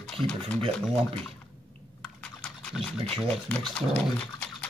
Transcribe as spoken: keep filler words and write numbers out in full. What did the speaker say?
Keep it from getting lumpy. Just make sure that's mixed thoroughly.